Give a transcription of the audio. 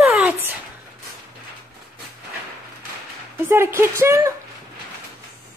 That? Is that a kitchen?